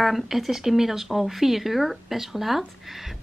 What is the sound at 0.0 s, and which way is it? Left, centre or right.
Speech, centre.